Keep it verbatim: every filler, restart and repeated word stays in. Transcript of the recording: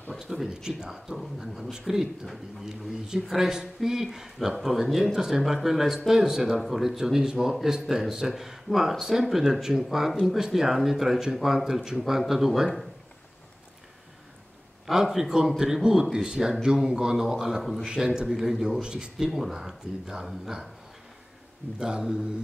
Questo viene citato nel manoscritto di, di Luigi Crespi. La provenienza sembra quella estense, dal collezionismo estense, ma sempre nel cinquanta, in questi anni tra il cinquanta e il cinquantadue, altri contributi si aggiungono alla conoscenza di Lelio Orsi, stimolati dal, dal